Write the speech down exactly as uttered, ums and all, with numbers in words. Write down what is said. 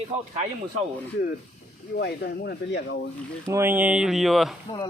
เขาขายยังมือเศร้า คือย้อยตัวให้หมู่นั้นไปเรียกเอา หน่วยไงอีหลีวะ โลละ